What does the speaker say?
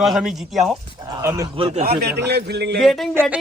અમે જીત્યા હો. અમે ગોલ કરશે. બેટિંગ લે, fielding લે. Batting, batting.